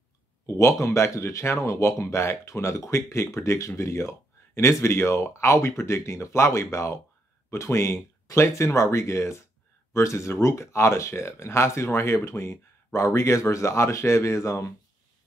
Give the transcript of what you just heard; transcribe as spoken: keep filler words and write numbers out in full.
Welcome back to the channel and welcome back to another quick pick prediction video. In this video, I'll be predicting the flyweight bout between Kleydson Rodrigues versus Zarrukh Adashev. And high season right here between Rodriguez versus Adashev is um.